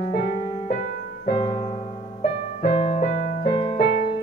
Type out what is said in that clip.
(no speech)